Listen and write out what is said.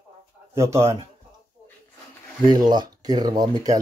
Jotain villa, kirvaa, mikä.